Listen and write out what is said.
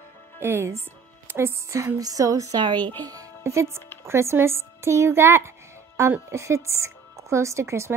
Is. I'm so sorry. If it's Christmas to you guys, if it's close to Christmas.